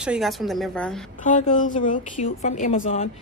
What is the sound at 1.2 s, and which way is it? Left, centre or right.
A woman's voice, left.